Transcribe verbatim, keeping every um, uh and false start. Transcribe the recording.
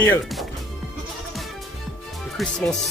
Meal. The Christmas.